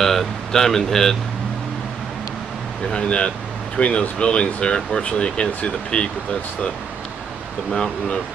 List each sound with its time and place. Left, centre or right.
0.0 s speech: centre
2.9 s speech: left
7.7 s speech: centre